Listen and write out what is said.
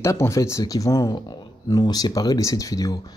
Étapes en fait qui vont nous séparer de cette vidéo.